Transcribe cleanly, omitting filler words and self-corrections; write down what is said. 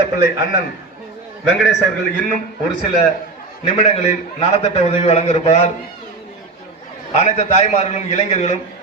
பிள்ளை அண்ணன் வெங்கடேஷ் அவர்கள் இன்னும் ஒரு சில நிமிடங்களில் நலத்திட்ட உதவி வழங்க இருப்பதால் அனைத்து தாய்மார்களும் இளைஞர்களும்.